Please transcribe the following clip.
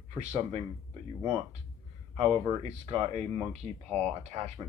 for something that you want. However, it's got a monkey paw attachment.